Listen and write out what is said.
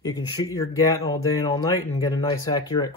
You can shoot your GAT all day and all night and get a nice accurate